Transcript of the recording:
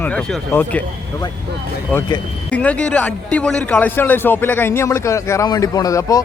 Okay okay, നിങ്ങൾക്ക് ഒരു അടിപൊളി ഒരു കളക്ഷൻ ഉള്ള ഷോപ്പിലേക്കാണ് ഇനി നമ്മൾ കയറാൻ വേണ്ടി പോണത്. അപ്പോൾ.